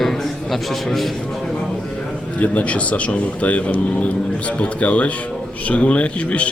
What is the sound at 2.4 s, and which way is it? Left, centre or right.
A man's voice, left.